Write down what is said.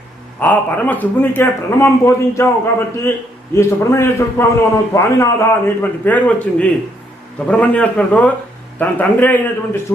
ఆ పరమ శివునికే ప్రణమం బోధించావు కాబట్టి ఈ సుబ్రహ్మణ్యేశ్వర స్వామిని మనం స్వామినాథ అనేటువంటి పేరు వచ్చింది. సుబ్రహ్మణ్యేశ్వరుడు తన తండ్రి అయినటువంటి